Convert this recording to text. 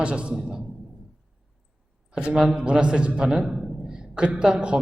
하셨습니다. 하지만 므낫세 지파는 그 땅